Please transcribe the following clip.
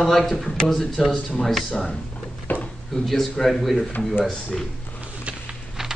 I'd like to propose a toast to my son, who just graduated from USC.